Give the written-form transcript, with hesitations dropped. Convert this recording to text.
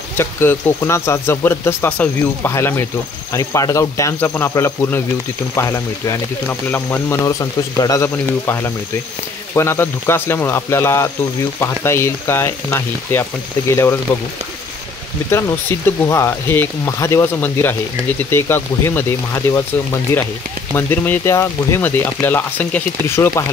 चक्क कोकणाचा जबरदस्त असा व्ह्यू पाहायला मिळतो आणि पाटगाव डॅमचा पण आपल्याला पूर्ण व्ह्यू तिथून पाहायला मिळतोय आणि तिथून आपल्याला मन मनोहर संतोष गडाचा पण व्ह्यू पाहायला मिळतोय. पण आता धुका असल्यामुळं आपल्याला तो व्ह्यू पाहता येईल काय नाही ते आपण तिथे गेल्यावरच बघू. मित्रांनो, सिद्ध गुहा हे एक महादेवाचं मंदिर आहे. म्हणजे तिथे एका गुहेमध्ये महादेवाचं मंदिर आहे. मंदिर म्हणजे त्या गुहेमध्ये आपल्याला असंख्य अशी त्रिशूळ पाहायला.